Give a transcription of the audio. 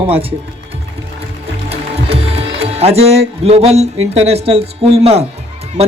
છે. આજે global international સ્કૂલમાં.